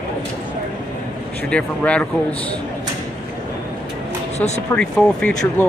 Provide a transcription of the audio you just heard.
Your different reticles. So it's a pretty full-featured little